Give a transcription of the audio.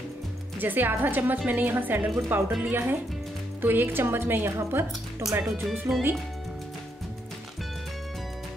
जैसे आधा चम्मच मैंने यहाँ सैंडलवुड पाउडर लिया है, तो 1 चम्मच मैं यहाँ पर टोमेटो जूस लूँगी।